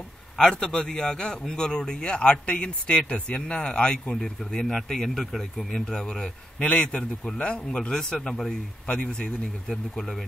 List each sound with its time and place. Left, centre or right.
0.4 s a man's voice: centre
6.7 s a man's voice: left; by 10.2 s centre